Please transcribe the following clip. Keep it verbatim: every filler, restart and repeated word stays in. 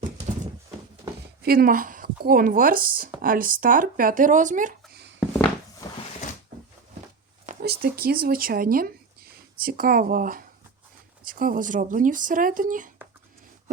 Фірма Converse All Star, п'ятий розмір. Ось такі звичайні. Цікаво, цікаво зроблені всередині.